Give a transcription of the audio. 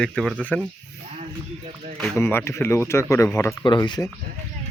দেখতে পারতেছেন একদম মাটি ফেলে উঁচা করে ভরাট করা হয়েছে।